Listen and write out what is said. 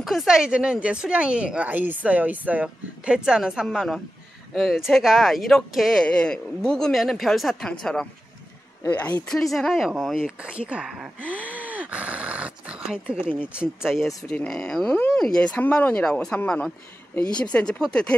큰 사이즈는 이제 수량이 있어요. 대짜는 3만원. 제가 이렇게 묵으면은 별사탕처럼 아이 틀리잖아요. 이 크기가. 화이트 그린이 진짜 예술이네. 얘 3만원이라고. 3만원. 20cm 포트.